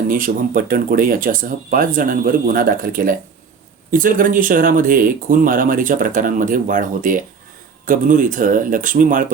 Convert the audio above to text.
शुभम पट्टणकुडे याच्यासह 5 जणांवर गुन्हा दाखल केलाय. इचलकरंजी शहरामध्ये खून मारामारीच्या प्रकारांमध्ये वाढ होते. कबनूर इथं लक्ष्मी माळ.